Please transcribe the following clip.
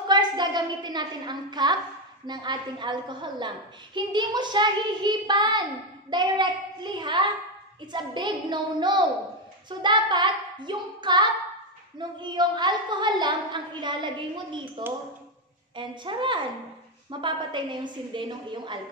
Of course, gagamitin natin ang cap ng ating alcohol lamp. Hindi mo siya hihipan directly, ha? It's a big no-no. So, dapat yung cap ng iyong alcohol lamp ang ilalagay mo dito. And charan, mapapatay na yung sindi ng iyong alcohol.